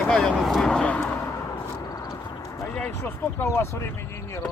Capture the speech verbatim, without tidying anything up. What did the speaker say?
Я не з'їжджав. А я еще столько у вас времени нервов.